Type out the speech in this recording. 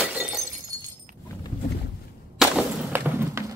(no speech)